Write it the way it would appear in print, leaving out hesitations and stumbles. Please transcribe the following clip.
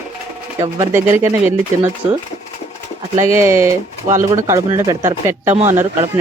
ఎవరి దగ్గరికైనా వెళ్ళి తినొచ్చు. అట్లాగే వాళ్ళు కూడా కడుపు నిండా పెడతారు, పెట్టము అన్నారు, కడుపు.